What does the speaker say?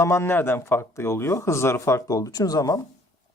Zaman nereden farklı oluyor? Hızları farklı olduğu için zaman.